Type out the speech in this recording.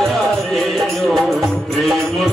राधे जो प्रेम।